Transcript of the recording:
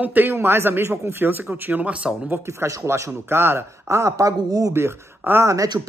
Não tenho mais a mesma confiança que eu tinha no Marçal. Não vou aqui ficar esculachando o cara. Ah, paga o Uber. Ah, mete o